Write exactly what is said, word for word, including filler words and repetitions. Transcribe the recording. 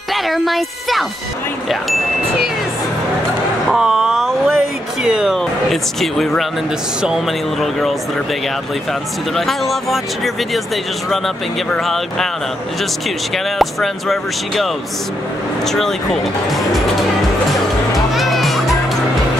Better myself. Yeah. Cheers. Aw, way cute. It's cute. We've run into so many little girls that are big Adley fans too. They're like, I love watching your videos. They just run up and give her a hug. I don't know. It's just cute. She kind of has friends wherever she goes. It's really cool.